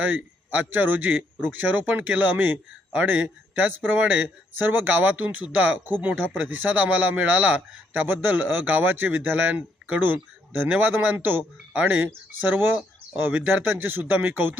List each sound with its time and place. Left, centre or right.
0.5 s speech: right
8.0 s speech: right